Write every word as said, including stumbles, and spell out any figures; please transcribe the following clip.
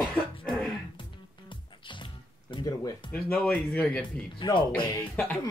Let me get a whiff. There's no way he's gonna get peach. No way. Come